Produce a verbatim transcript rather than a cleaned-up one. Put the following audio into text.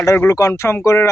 অর্ডারগুলো কনফার্ম করে।